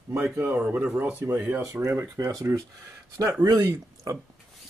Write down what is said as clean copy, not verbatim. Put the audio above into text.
mica or whatever else you might have, ceramic capacitors. It's not really a